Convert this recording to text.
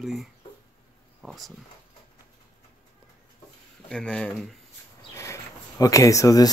Really awesome. And then, okay, so this